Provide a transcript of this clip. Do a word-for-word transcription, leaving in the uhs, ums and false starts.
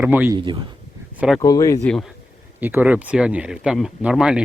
Дармоїдів, сраколизів і корупціонерів. Там нормальних.